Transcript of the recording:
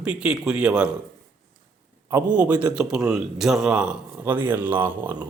நம்பிக்கைக்குரியவர் Abu உபைதத்துப்னுல் ஜர்ரா ரலியல்லாஹு அன்ஹு.